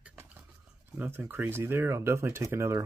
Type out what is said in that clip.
Nothing crazy there. I'll definitely take another